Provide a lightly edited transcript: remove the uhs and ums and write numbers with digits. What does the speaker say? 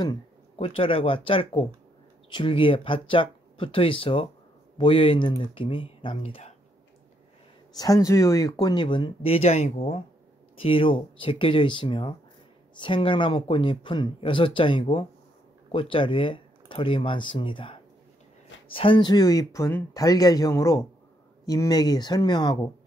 꽃자루가 짧고 줄기에 바짝 붙어있어 모여있는 느낌이 납니다. 산수유의 꽃잎은 4장이고 뒤로 제껴져 있으며 생강나무 꽃잎은 6장이고 꽃자루에 털이 많습니다. 산수유 잎은 달걀형으로 잎맥이 선명하고